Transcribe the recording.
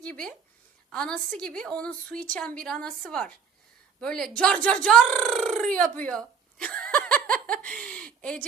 Gibi, anası gibi onun su içen bir anası var. Böyle car car car yapıyor. Ece.